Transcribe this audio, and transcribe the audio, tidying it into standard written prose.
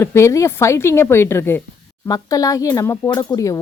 ஒரு பெரிய ஃபைட்டிங்கே போயிட்டு இருக்கு. மக்களாகிய நம்ம போடக்கூடிய.